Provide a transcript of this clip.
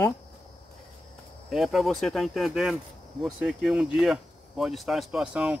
É para você estar entendendo, você que um dia pode estar em situação.